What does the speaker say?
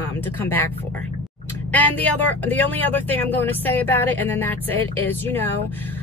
to come back for. And the only other thing I'm going to say about it, and then that's it, is, you know,